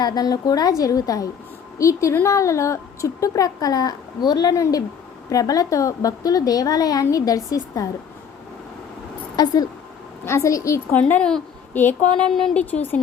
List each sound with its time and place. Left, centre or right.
0.0 s a woman's voice: left
1.8 s a woman's voice: left
5.3 s a woman's voice: left
9.3 s speech: left
10.2 s a woman's voice: left
11.2 s speech: centre
11.7 s speech: left
12.1 s speech: centre
12.5 s speech: left